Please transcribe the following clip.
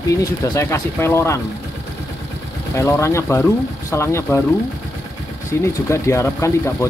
Ini sudah saya kasih peloran. Pelorannya baru, selangnya baru. Sini juga diharapkan tidak bocor.